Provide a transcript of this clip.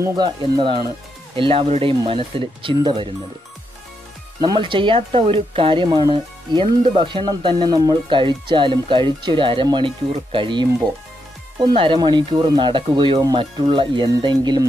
എന്നതാണ് എല്ലാവരുടെയും മനസ്സിൽ ചിന്ത വരുന്നത്. നമ്മൾ ചെയ്യാത്ത ഒരു കാര്യമാണ്, എന്ത് ഭക്ഷണം തന്നെ നമ്മൾ കഴിച്ചാലും കഴിച്ചൊരു അരമണിക്കൂർ കഴിയുമ്പോൾ ഒന്ന് അരമണിക്കൂർ നടക്കുകയോ മറ്റുള്ള എന്തെങ്കിലും.